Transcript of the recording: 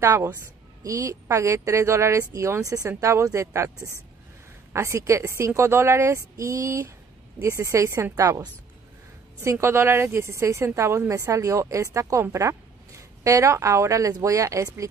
Y pagué $3 y 11 centavos de taxes. Así que $5 y 16 centavos. $5 16 centavos me salió esta compra. Pero ahora les voy a explicar.